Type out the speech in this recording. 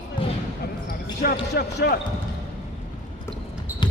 Good shot, good shot, good shot.